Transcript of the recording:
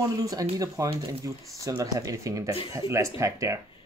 Want to lose, I need a point, and you still not have anything in that last pack there.